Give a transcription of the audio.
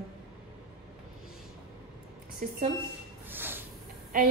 system. And